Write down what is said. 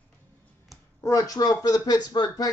Retro for the Pittsburgh Penguins.